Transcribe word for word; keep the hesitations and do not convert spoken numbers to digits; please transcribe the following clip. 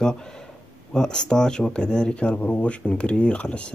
وسطات وكذلك البروج بن قرير. قلعة.